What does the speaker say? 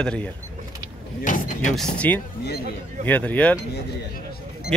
ريال، 160، 100 ريال، 100 ريال.